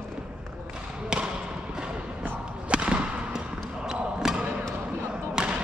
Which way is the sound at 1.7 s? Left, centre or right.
Centre.